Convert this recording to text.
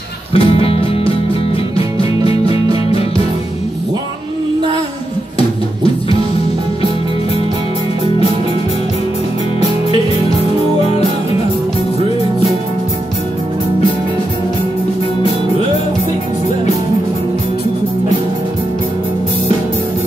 One night with you is what I pray for. The things that we took upon.